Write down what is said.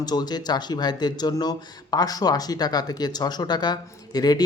চলছে চাষি ভাইদের জন্য 580 টাকা থেকে 600 টাকা। রেডি।